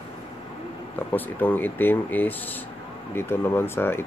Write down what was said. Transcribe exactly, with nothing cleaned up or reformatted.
Tapos itong itim is dito naman sa